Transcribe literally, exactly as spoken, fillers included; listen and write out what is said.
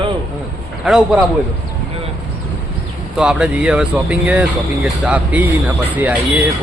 હેડો ઉપર આવવું હોય તો. તો આપણે જઈએ હવે શોપિંગે શોપિંગે ચા પીને પછી આવીએ.